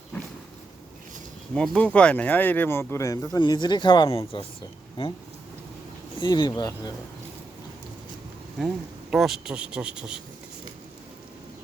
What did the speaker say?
মধু কয় নাই, এই রে মধু রে, এটা তো নিজেরই খাবার মন চাচ্ছে। হ্যাঁ, এই রে বাপ রে বাপ, হ্যাঁ, toss toss toss toss করতেছে।